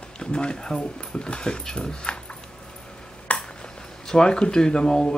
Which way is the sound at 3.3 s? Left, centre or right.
Left.